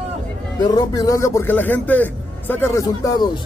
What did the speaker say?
De rompe y rasga porque la gente saca resultados.